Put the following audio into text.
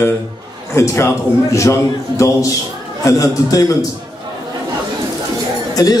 Het gaat om zang, dans en entertainment. In eerste